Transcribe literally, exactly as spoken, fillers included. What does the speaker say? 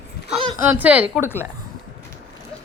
ஆ, சரி, கொடுக்கல.